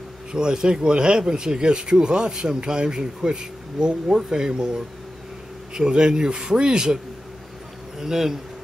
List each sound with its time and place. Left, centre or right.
0.3 s speech: right
8.0 s a man's voice: centre